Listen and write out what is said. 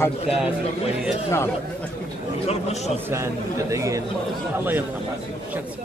ممتاز وكويس. نعم. إنسان متدين، الله يرحمه.